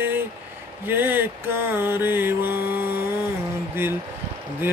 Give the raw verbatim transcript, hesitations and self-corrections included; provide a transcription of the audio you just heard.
ये कारवां दिल दिल।